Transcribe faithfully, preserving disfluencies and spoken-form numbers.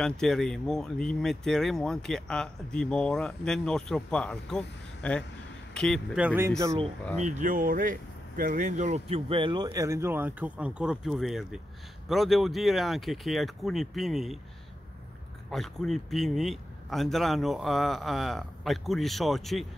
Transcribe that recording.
Pianteremo, li metteremo anche a dimora nel nostro parco, eh, che per renderlo parco. migliore, per renderlo più bello e renderlo anche, ancora più verde. Però devo dire anche che alcuni pini, alcuni pini andranno a, a alcuni soci.